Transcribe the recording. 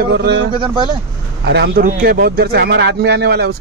बोल रहे हैं। रुके थे पहले। अरे, हम तो रुके बहुत देर से, हमारा आदमी आने वाला है।